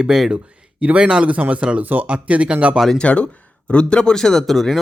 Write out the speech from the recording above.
77, 24 సంవత్సరాలు. సో అత్యధికంగా పాలించాడు. రుద్రపురుషదత్తుడు.